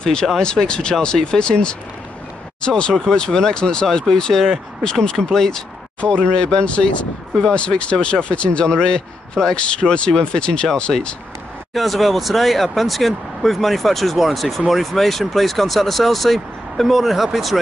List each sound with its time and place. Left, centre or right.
0.0 s speech: centre
5.9 s speech: left
11.7 s speech: centre